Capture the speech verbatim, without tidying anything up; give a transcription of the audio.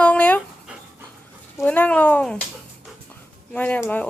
ลงเร็ว มือนั่งลง ไม่เรียบร้อย